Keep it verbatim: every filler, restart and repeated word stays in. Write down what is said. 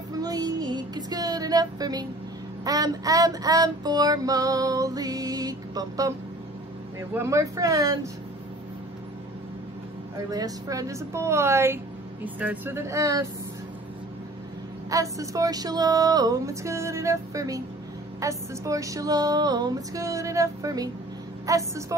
Malik, it's good enough for me. M, M, M for Malik. Bum, bum. We have one more friend. Our last friend is a boy. He starts with an S. S is for Shalom, it's good enough for me. S is for Shalom, it's good enough for me. S is for